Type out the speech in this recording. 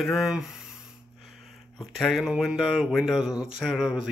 Bedroom, octagonal window, window that looks out over the